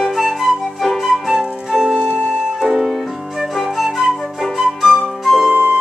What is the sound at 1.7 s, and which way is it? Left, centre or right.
Music, centre.